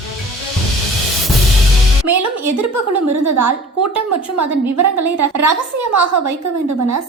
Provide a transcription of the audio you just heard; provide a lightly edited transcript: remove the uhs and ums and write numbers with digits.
மேலும் எதிர்ப்புகளும் இருந்ததால் கூட்டம் மற்றும் அதன் விவரங்களை ரகசியமாக வைக்க வேண்டும் என